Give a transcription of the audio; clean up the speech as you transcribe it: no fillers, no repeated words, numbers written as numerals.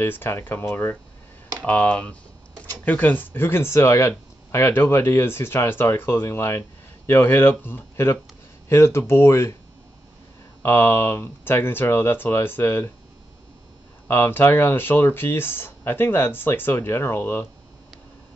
Just kind of come over. Who can sew? I got dope ideas. Who's trying to start a clothing line? Yo, hit up the boy. Tackling turtle. That's what I said. Tiger on the shoulder piece. I think that's like so general though.